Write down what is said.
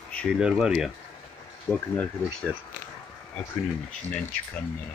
Şeyler var ya. Bakın arkadaşlar, akünün içinden çıkanlara.